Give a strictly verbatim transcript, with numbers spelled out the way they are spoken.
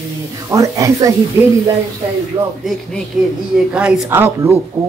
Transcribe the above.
और ऐसा ही daily lifestyle blog देखने के लिए गाइस आप लोग को।